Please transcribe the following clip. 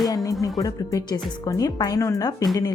అన్నింటినీ కూడా ప్రిపేర్ చేసేసుకొని పైన ఉన్న పిండిని